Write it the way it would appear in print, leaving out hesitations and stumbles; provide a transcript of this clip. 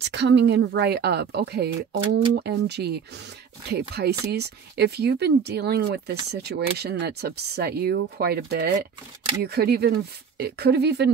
Coming in right up. Okay, OMG. Okay, Pisces, if you've been dealing with this situation that's upset you quite a bit, you could even, it could have even